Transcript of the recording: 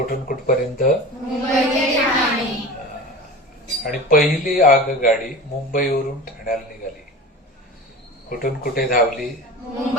कुठून कुठपर्यंत? मुंबई ते ठाणे. आणि पहिली आगगाडी मुंबईवरून ठाण्याला निघाली. कुठून कुठे धावली?